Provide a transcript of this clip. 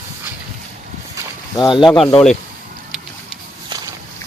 എല്ലാം കണ്ടോളി.